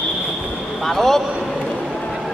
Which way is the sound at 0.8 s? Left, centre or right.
Centre.